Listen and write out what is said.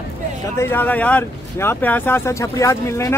कतई ज्यादा यार, यहाँ पे ऐसा ऐसा छपरी आज मिलने ना।